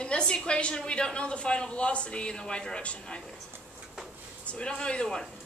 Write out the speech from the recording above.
In this equation, we don't know the final velocity in the y direction either. So we don't know either one.